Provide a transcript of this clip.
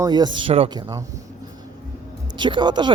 Jest szerokie, no. Ciekawa ta rzecz.